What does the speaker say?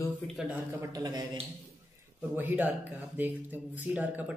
2 feet का dark का पट्टा लगाया गया है और वही डार्क का आप देख सकते हैं, उसी डार्क का पट्टा।